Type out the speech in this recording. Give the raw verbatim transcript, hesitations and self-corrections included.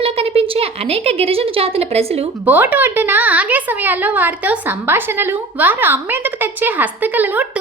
కనిపించే అనేక గిరిజన జాతుల ప్రజలు బోటు ఒడ్డున ఆగే సమయాల్లో వారితో సంభాషణలు, వారు అమ్మేందుకు తెచ్చే హస్తకళలు.